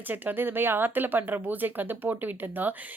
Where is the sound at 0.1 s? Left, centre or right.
Right.